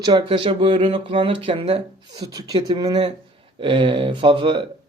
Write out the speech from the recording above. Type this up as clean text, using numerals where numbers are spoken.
Arkadaşlar bu ürünü kullanırken de su tüketimini fazla.